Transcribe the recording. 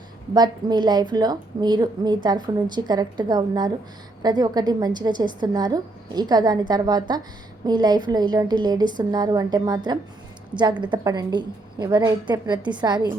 But మీ లైఫ్లో మీరు మీ తరఫు నుంచి కరెక్ట్గా ఉన్నారు, ప్రతి ఒక్కటి మంచిగా చేస్తున్నారు. ఇక దాని తర్వాత మీ లైఫ్లో ఇలాంటి లేడీస్ ఉన్నారు అంటే మాత్రం జాగ్రత్త పడండి. ఎవరైతే ప్రతిసారి.